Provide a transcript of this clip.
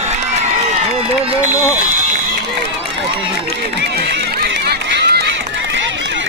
No, no, no, no.